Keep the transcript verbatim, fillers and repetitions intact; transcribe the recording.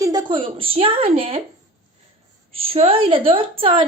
Şekilde koyulmuş. Yani şöyle dört tane.